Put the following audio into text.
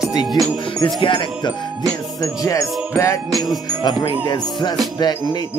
To you. This character then suggests bad news. I bring that suspect, make